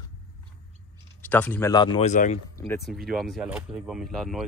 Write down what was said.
Ich darf nicht mehr Laden neu sagen. Im letzten Video haben sich alle aufgeregt, warum ich Laden neu